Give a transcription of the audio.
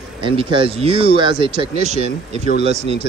And because you as a technician, if you're listening to